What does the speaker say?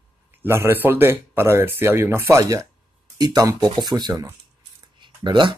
Las resoldé para ver si había una falla y tampoco funcionó, ¿verdad?